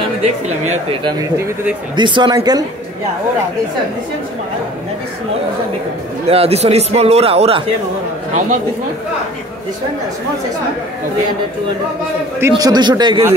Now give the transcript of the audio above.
আমি দেখছিলাম ইয়াতে, এটা আমি টিভিতে দেখছিলাম। This one uncle? Yeah, ora. This one small. That is small. This one big. This one small ora, ora. Same ora. How much this one? This one small size, 300, 200. 300-200 টাকা KG.